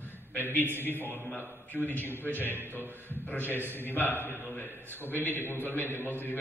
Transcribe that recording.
Per vizi di forma più di 500 processi di mafia, dove Scopelliti puntualmente in molti di